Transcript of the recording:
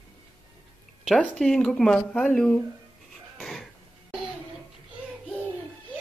Justin, guck mal. Hallo.